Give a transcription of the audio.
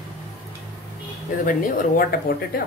இது பண்ணி ஒரு ஓட்டை போட்டுட்டு.